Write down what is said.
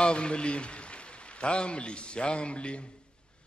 Ли, там ли, сям ли.